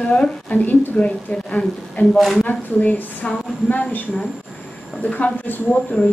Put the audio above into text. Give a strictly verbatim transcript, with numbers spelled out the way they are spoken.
An integrated and environmentally sound management of the country's water.